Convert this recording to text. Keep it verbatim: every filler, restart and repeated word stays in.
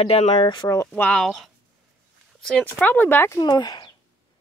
Down there for a while. Since probably back in the